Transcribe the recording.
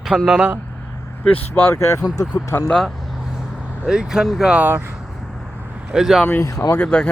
ঠান্ডা না পিটসবার্গ এখন তো খুব ঠান্ডা। এইখানকার এই যে আমাকে দেখেন।